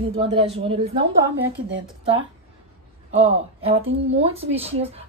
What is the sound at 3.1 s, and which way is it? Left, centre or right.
Speech, centre.